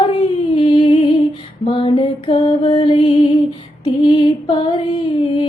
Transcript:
மனக்கவலை தீர்ப்பாரே.